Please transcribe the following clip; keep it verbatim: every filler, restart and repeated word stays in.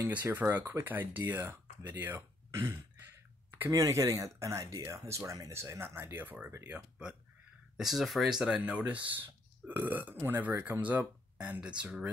Is here for a quick idea video. Communicating an idea is what I mean to say, not an idea for a video, but this is a phrase that I notice whenever it comes up, and it's really